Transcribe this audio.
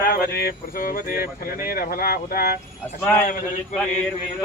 ప్రసోవతే ఫలనేరఫలా ఉత. అస్మాయవ.